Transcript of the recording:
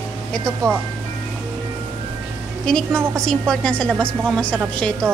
Ito po. Tinikman ko kasi yung pork na sa labas, mukhang masarap siya ito.